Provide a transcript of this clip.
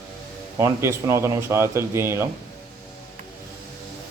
1 teaspoon মতন আমি সাদা তেল দিয়ে নিলাম।